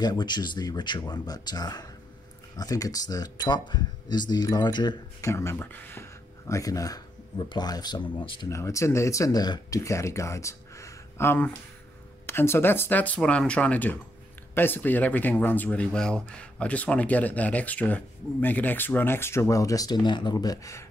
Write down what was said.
Which is the richer one, but I think it's the top is the larger. Can't remember. I can reply if someone wants to know. It's in the Ducati guides. And so that's what I'm trying to do. Basically, everything runs really well. I just want to get it that extra, make it run extra well just in that little bit.